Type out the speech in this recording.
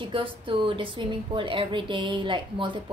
She goes to the swimming pool every day, like multiple